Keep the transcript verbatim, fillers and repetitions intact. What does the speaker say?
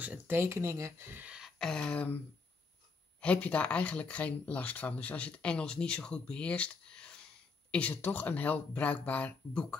En tekeningen, um, heb je daar eigenlijk geen last van. Dus als je het Engels niet zo goed beheerst, is het toch een heel bruikbaar boek.